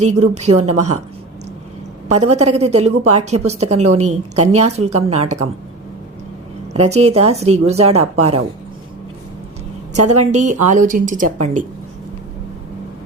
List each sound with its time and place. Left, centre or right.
0.0 s a woman's voice: right
2.1 s a woman's voice: right
6.7 s a woman's voice: right
9.9 s a woman's voice: right